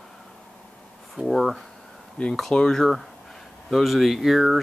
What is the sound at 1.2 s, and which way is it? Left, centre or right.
Speech, centre.